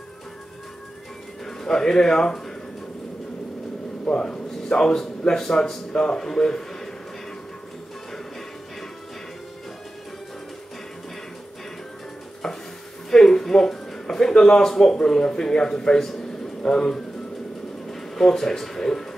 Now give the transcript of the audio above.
Right, here they are. Right, I was left side starting with. I think the last Warp Room, I think we have to face Cortex, I think.